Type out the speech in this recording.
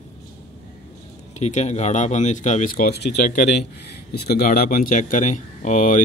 ठीक है। गाढ़ापन इसका विस्कोसिटी चेक करें, इसका गाढ़ापन चेक करें और।